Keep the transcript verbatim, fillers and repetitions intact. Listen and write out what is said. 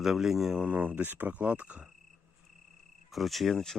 Давление, воно десь прокладка. Короче, я начал.